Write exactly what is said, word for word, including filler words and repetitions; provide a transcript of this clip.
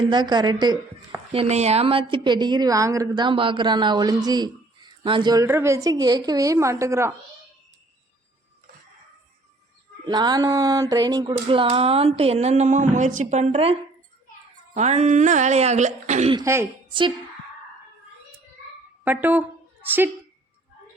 இருந்தால் கரெக்டு. என்னை ஏமாற்றி பெடிகிரி வாங்குறதுக்கு தான் பார்க்குறான். நான் ஒளிஞ்சி நான் சொல்கிற பேச்சு கேட்கவே மாட்டேங்கிறான். நானும் ட்ரைனிங் கொடுக்கலான்ட்டு என்னென்னமோ முயற்சி பண்ணுறேன், ஒன்றும் வேலையாகலை. ஹேய் சிட் பட்டு, சிட்.